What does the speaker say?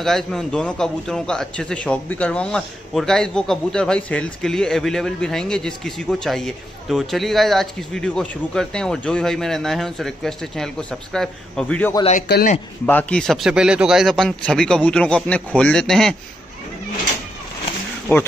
Guys मैं उन दोनों कबूतरों का अच्छे से शौक भी करवाऊंगा और गाइस वो कबूतर भाई सेल्स के लिए अवेलेबल भी रहेंगे जिस किसी को चाहिए। तो चलिए गाइस आज की इस वीडियो को शुरू करते हैं। और जो भी भाई मेरे नए हैं उनसे रिक्वेस्ट है चैनल को सब्सक्राइब और वीडियो को लाइक कर लें। बाकी सबसे पहले तो गाइस अपन सभी कबूतरों को अपने खोल देते हैं और।